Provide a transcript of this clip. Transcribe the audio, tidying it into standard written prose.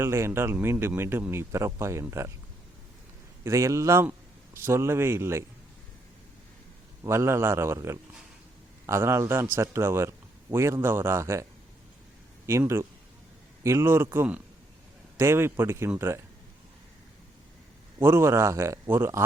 இல்லை என்றால் மீண்டும் மீண்டும் நீ பிறப்பாய் என்றார். இதையெல்லாம் சொல்லவே இல்லை வள்ளலார் அவர்கள். அதனால்தான் சற்று அவர் உயர்ந்தவராக இன்று எல்லோருக்கும் தேவைப்படுகின்ற ஒருவராக, ஒரு.